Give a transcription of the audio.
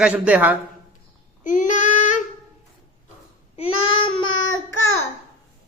काय शब्द आहे हा? नमक.